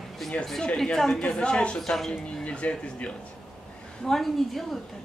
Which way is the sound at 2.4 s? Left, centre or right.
Left.